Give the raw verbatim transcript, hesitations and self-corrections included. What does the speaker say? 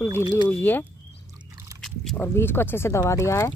गीली हुई है और बीज को अच्छे से दबा दिया है।